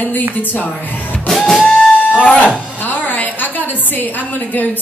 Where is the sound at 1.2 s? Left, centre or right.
Centre.